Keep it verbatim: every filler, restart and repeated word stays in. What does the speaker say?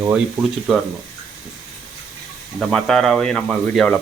போய் பிடிச்சிட்டு வரணும். இந்த மத்தாராவையும் நம்ம வீடியோவில்.